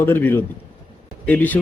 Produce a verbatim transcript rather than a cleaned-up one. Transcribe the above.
বিরোধী। এই বিষয়।